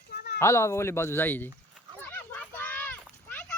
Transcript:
હાલો, હવે ઓલી બાજુ જઈએ.